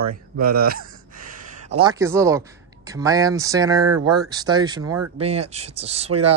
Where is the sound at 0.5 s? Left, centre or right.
Right.